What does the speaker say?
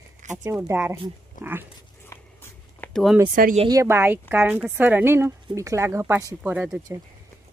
આ ચેવું ઢાર. હા, તો અમે સરીએ છીએ બાઈક, કારણ કે સર નહીં ને બીક લાગે પાછી પરત છે.